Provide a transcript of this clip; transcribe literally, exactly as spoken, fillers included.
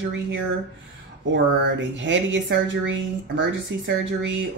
Here, or they had to get surgery, emergency surgery.